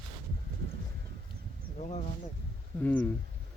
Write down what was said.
डोंगा.